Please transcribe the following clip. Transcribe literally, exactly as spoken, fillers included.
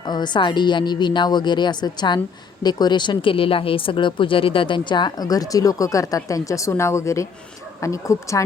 साडी आणि विणा वगैरे असं छान डेकोरेशन केलेलं आहे. सगळं पुजारी दादांच्या घरची लोकं करतात, त्यांच्या सुना वगैरे, आणि खूप छान.